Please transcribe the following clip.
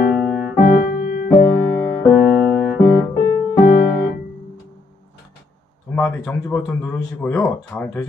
두 마디 정지 버튼 누르시고요. 잘 되실.